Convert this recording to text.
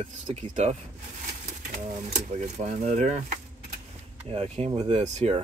Sticky stuff. See if I can find that here. Yeah, I came with this here.